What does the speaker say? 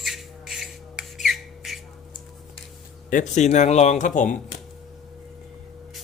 FC นางรองครับผม